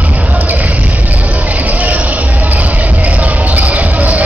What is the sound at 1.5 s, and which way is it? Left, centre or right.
Music, right.